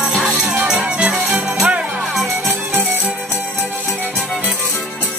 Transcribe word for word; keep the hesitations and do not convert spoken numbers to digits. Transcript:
(no speech)